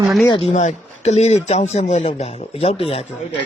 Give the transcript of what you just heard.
မနေ့ကဒီမှာကလေးတွေကျောင်းဆင်းပွဲလုပ်တာလို့အယောက်100ကျော်။